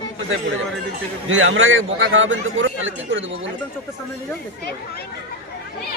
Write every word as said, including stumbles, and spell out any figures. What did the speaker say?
কোথায় পড়ে যাবে? যদি আমরা বোকা খাওয়াবেন তো করো, তাহলে কি করে দেবো বলুন? একদম চোখের সামনে নিয়ে যাও, দেখতে পাবেন।